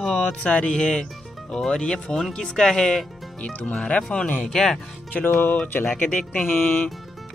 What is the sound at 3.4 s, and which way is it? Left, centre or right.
Music, left.